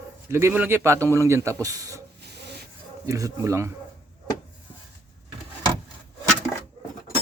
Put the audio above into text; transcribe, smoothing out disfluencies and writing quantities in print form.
Ilagay mo lang dyan, patong mo lang dyan, tapos ilusot mo lang.